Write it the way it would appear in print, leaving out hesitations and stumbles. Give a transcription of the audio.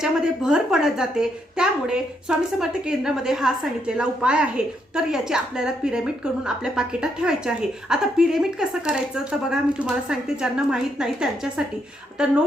त्याच्यामध्ये भर पडत जाते. त्यामुळे स्वामी समर्थ केंद्रामध्ये हा सांगितलेला उपाय आहे. तर याचे आपल्याला पिरॅमिड करून आपल्या पाकिटात ठेवायचे आहे. आता पिरॅमिड कसं करायचं, तर बघा, मी तुम्हाला सांगते, ज्यांना माहीत नाही त्यांच्यासाठी. तर नोट.